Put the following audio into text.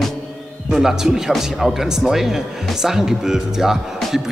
Und natürlich haben sich auch ganz neue Sachen gebildet, ja.